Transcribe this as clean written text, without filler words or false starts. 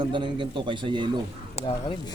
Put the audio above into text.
Ganda na yung ganito kaysa yellow. Wala ka rin.